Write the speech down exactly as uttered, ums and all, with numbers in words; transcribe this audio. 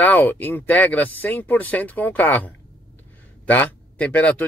Integra cem por cento com o carro, tá? Temperatura.